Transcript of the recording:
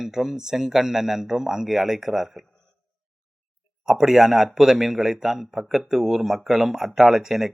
என்றும் செங்கண்ணன் என்றும் அங்கே அழைக்கிறார்கள். அப்படியான அற்புத மீன்களைத்தான் பக்கத்து ஊர் மக்களும் அட்டாளச்சேனை